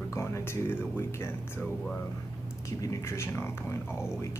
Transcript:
We're going into the weekend, so keep your nutrition on point all week.